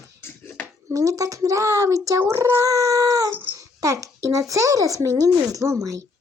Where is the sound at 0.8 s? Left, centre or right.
Right.